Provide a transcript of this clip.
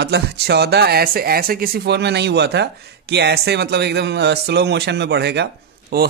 मतलब 14 ऐसे ऐसे किसी फोन में नहीं हुआ था कि ऐसे मतलब एकदम स्लो मोशन में बढ़ेगा। वो।